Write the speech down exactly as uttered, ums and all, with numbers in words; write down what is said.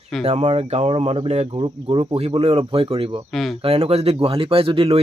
আমাৰ গাঁৱৰ মানুহবিলাকে গৰু গৰু পুহিবলৈ অলপ ভয় কৰিব, কাৰণ এনেকুৱা যদি গোহালিৰ পৰাই যদি লৈ।